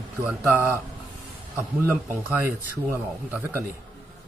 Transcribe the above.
Tluan ta a, a hmul lampang kha hei a chhung lamah a awm ta vek a ni.